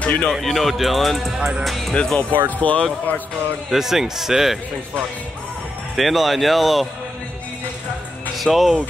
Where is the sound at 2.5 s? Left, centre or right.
Left.